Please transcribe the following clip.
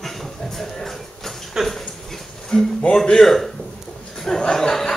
More beer.